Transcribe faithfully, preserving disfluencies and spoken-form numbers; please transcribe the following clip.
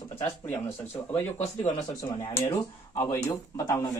पचास पुर्याउन सक्छौँ। अब यो कसरी गर्न सक्छौँ भने हामीहरू अब यो बताउन।